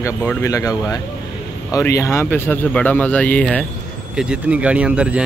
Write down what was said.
का बोर्ड भी लगा हुआ है। और यहाँ पे सबसे बड़ा मज़ा ये है कि जितनी गाड़ियाँ अंदर जाएँ।